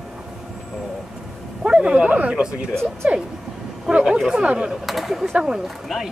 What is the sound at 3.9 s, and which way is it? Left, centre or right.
Speech, centre.